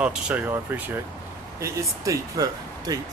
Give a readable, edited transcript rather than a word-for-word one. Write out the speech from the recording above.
Hard to show you, I appreciate. It is deep, look, deep.